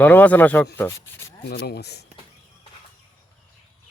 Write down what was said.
নরম আছে না শক্ত? নরম আছে।